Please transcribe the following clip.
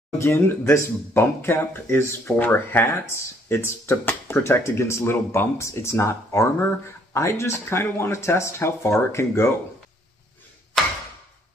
Again, this bump cap is for hats. It's to protect against little bumps. It's not armor. I just kind of want to test how far it can go.